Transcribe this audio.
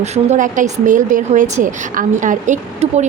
সুন্দর একটা স্মেল বের হয়েছে। আমি আর একটু।